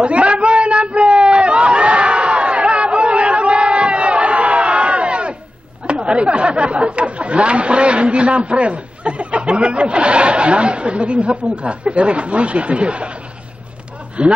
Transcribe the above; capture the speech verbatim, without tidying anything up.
Baboy Nampre! Baboy Nampre! Nampre, hindi nampre. Nampre, naging hapon ka. Electricity.